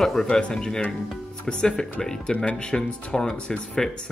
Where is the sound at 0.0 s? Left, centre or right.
Centre.